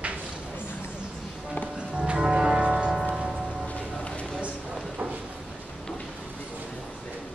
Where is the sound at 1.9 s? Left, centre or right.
Right.